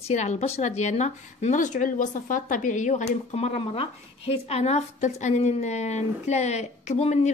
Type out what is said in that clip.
على البشرة ديالنا. نرجعوا للوصفات الطبيعية وغادي نبقى مرة مرة، حيت أنا فضلت انني طلبوا مني.